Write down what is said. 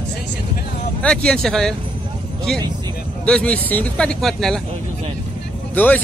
600 reais. É que ano, chefe? 2005. Pede quanto nela? 2.200.